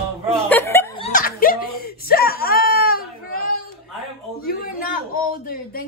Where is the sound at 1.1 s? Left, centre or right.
Centre.